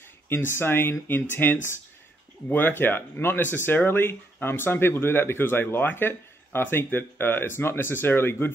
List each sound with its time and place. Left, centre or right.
0.3 s speech: left